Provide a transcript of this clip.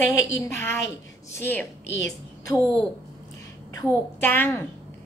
Say in Thai, cheap is ถูก ถูกจัง。